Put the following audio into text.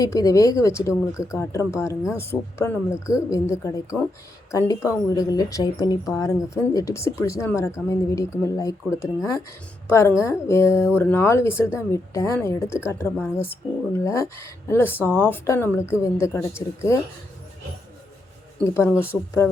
இப்போ இதை வேக வச்சுட்டு உங்களுக்கு காட்டுறேன் பாருங்கள். சூப்பராக நம்மளுக்கு வெந்து கிடைக்கும். கண்டிப்பாக உங்கள் வீடுகளில் ட்ரை பண்ணி பாருங்கள் ஃப்ரெண்ட்ஸ். இந்த டிப்ஸ் பிடிச்சிருந்தா மறக்காமல் இந்த வீடியோக்கு மேலே லைக் கொடுத்துருங்க. பாருங்கள், ஒரு 4 விசில் தான் விட்டேன். நான் எடுத்து காட்டுறேன் பாருங்கள். ஸ்பூனில் நல்லா சாஃப்டாக நம்மளுக்கு வெந்து கிடச்சிருக்கு. இங்கே பாருங்கள், சூப்பராக.